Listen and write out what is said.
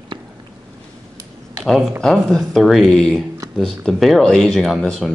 Of the three, the barrel aging on this one